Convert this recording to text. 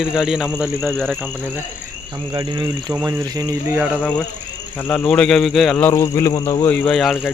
ಇದು ಗಾಡಿ ನಮ್ಮದಲ್ಲಿದೆ, ಬೇರೆ ಕಂಪನಿದು. ನಮ್ಮ ಗಾಡಿನೂ ಇಲ್ಲಿ ತೊಗೊಂಬಂದಿರ್ಸೀನಿ. ಇಲ್ಲಿ ಎರಡು ಅದಾವು. ಎಲ್ಲ ಲೋಡ್ ಆಗ್ಯಾವ ಈಗ. ಎಲ್ಲರೂ ಬಿಲ್ ಬಂದವು. ಇವ ಎರಡು ಗಾಡಿ.